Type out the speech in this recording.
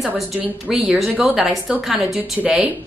I was doing 3 years ago that I still kind of do today.